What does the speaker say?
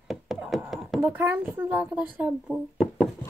Bakar mısınız arkadaşlar bu?